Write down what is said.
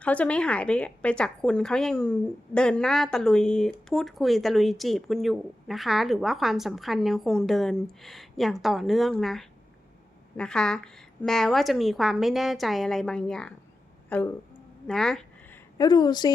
เขาจะไม่หายไปจากคุณ เขายังเดินหน้าตะลุยพูดคุยตะลุยจีบคุณอยู่นะคะ หรือว่าความสัมพันธ์ยังคงเดินอย่างต่อเนื่องนะ นะคะ แม้ว่าจะมีความไม่แน่ใจอะไรบางอย่าง เออ นะ แล้วดูซิ